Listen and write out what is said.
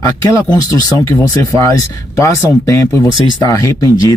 Aquela construção que você faz, passa um tempo e você está arrependido.